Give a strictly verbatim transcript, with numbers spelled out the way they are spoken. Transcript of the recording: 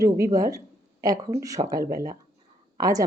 রবিবার, এখন সকালবেলা। আজ।